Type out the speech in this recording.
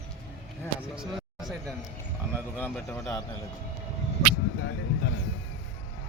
6 months అవుతుంది. అన్న దుకాణం పెట్టబట్టి 6 నెలలు అవుతుంది. ఉంటాను కదా.